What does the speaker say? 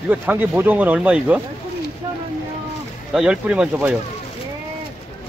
이거 당귀 모종은 얼마 이거? 10뿌리 2,000원이요. 나 10뿌리만 줘봐요. 예.